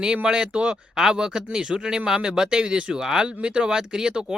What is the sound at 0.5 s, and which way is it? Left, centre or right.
Speech, right.